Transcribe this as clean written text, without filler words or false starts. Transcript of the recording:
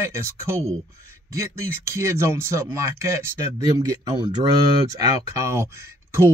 That is cool. Get these kids on something like that instead of them getting on drugs, alcohol, cool.